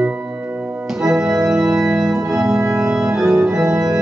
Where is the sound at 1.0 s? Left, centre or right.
Centre.